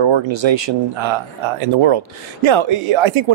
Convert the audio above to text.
Organization in the world. Yeah, I think one